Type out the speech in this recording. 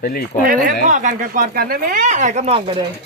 ไปรีก่อน เห็นพ่อกันกับกอดกันนะแม่ไอ้กับน้องกันเลย